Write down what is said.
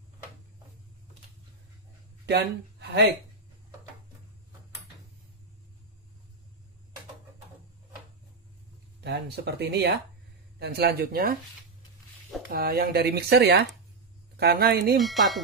Dan high. Dan seperti ini ya. Dan selanjutnya yang dari mixer ya. Karena ini 4